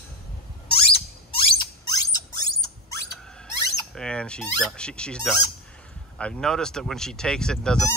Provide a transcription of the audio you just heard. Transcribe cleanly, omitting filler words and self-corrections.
And she's done. She's done. I've noticed that when she takes it and doesn't